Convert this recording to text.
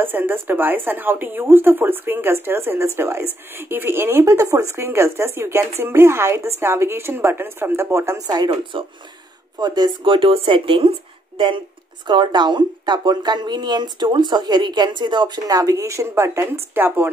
In this device and how to use the full screen gestures in this device. If you enable the full screen gestures, you can simply hide this navigation buttons from the bottom side also. For this, go to settings, then scroll down, tap on convenience tool. So here you can see the option navigation buttons, tap on.